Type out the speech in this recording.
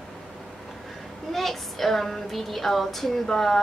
Next, VDL Tint Bar.